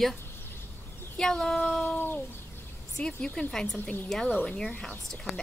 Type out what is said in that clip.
Yellow. See if you can find something yellow in your house to come back.